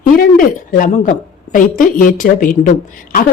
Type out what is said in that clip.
2 லவங்கம் வைத்து ஏற்ற வேண்டும்.